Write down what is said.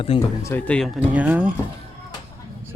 Natin gawin. So ito yung kanyang.